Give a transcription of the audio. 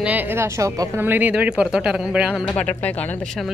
പിന്നെ ഇതാ ഷോപ്പ്. അപ്പോൾ നമ്മളിനി ഇതുവഴി പുറത്തോട്ട് ഇറങ്ങുമ്പോഴാണ് നമ്മുടെ ബട്ടർഫ്ലൈ കാണാൻ. പക്ഷെ നമ്മൾ